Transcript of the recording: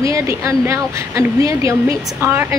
Where they are now and where their mates are.